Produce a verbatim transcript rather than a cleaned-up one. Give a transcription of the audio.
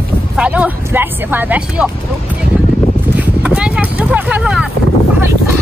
反正咱喜欢，咱需要。走，搬一下石块看看。哎。